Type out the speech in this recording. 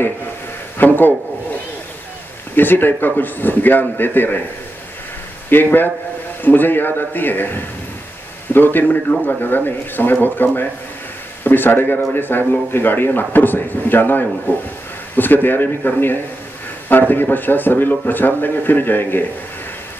हमको इसी टाइप का कुछ ज्ञान देते रहे। एक बात मुझे याद आती है, 2-3 मिनट लूंगा, ज़्यादा नहीं, समय बहुत कम है। अभी 11:30 बजे साहब लोगों की गाड़ी है नागपुर से, जाना है उनको, उसकी तैयारी भी करनी है। आरती के पश्चात सभी लोग प्रसाद लेंगे, फिर जाएंगे।